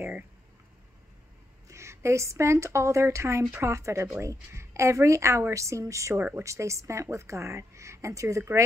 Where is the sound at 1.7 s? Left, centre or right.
Right.